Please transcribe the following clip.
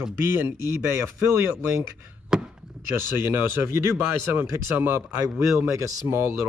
Be an eBay affiliate link, just so you know. So if you do buy some and pick some up, I will make a small little